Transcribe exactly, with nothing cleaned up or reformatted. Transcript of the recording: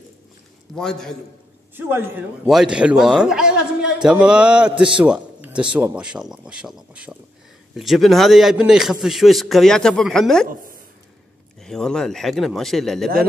وايد حلو. شو وايد حلو؟ وايد حلوة ها؟ لازم. تمره تسوى تسوى، ما شاء الله ما شاء الله ما شاء الله. الجبن هذا جايب لنا يخفف شوي سكريات أبو محمد. اي والله لحقنا، ماشي الا لبن.